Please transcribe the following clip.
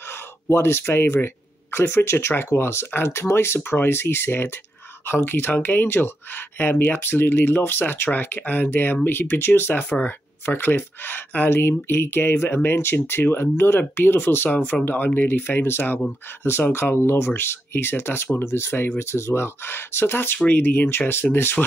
what his favourite Cliff Richard track was. And to my surprise, he said Honky Tonk Angel. He absolutely loves that track, and he produced that for Cliff. And he gave a mention to another beautiful song from the I'm Nearly Famous album, a song called Lovers. He said that's one of his favourites as well. So that's really interesting as well.